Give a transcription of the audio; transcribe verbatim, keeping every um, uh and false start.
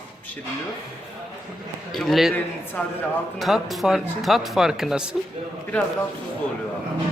Pişiriliyor. Le- Kebap sadece altına yapıldığı Tat far için tat farkı nasıl? Biraz daha tuzlu oluyor abi.